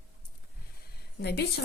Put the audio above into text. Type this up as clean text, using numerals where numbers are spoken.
Найбільше.